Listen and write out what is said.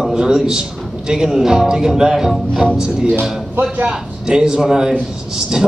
Really digging back to the days when I still.